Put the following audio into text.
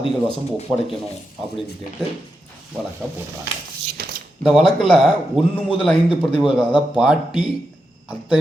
வசம் ஒப்படைக்கணும் அப்படின்னு கேட்டு வழக்கை போடுறாங்க. இந்த வழக்கில் 1 முதல் 5 பிரதிவாதிகள், அதாவது பாட்டி, அத்தை.